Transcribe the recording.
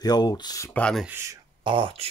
The old Spanish arches.